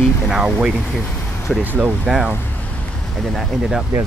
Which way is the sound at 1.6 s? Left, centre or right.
Right.